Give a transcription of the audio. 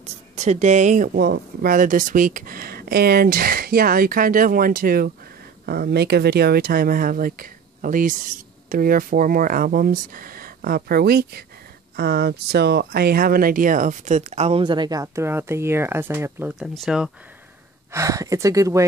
Today, well, rather this week, and yeah, I kind of want to make a video every time I have like at least 3 or 4 more albums per week. So I have an idea of the albums that I got throughout the year as I upload them. So it's a good way.